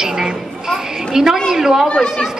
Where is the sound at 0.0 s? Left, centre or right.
Centre.